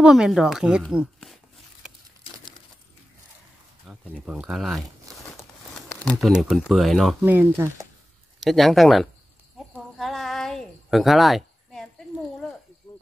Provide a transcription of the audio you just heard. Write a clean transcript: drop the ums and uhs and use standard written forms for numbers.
บ่แม่นดอกเห็ด เอา ตัวนี้เผิ้งขาลาย โอ้ ตัวนี้เพิ่นเปื่อยเนาะ แม่นจ้ะ เฮ็ดหยังทางนั้น เห็ดเผิ้งขาลาย เผิ้งขาลาย แม่น เป็นหมู่เลย